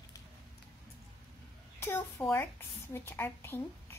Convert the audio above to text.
Two forks, which are pink.